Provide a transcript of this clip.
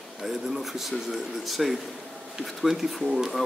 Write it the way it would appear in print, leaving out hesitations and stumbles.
I had an officer that said, if 24